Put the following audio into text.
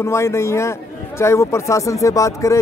सुनवाई नहीं है, चाहे वो प्रशासन से बात करे।